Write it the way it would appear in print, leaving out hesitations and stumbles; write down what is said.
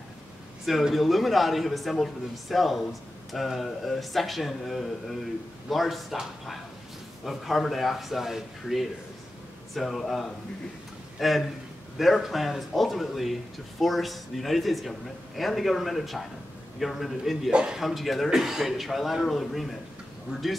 So the Illuminati have assembled for themselves a section, a large stockpile of carbon dioxide creators. So, and their plan is ultimately to force the United States government and the government of China, the government of India, to come together and create a trilateral agreement, reduce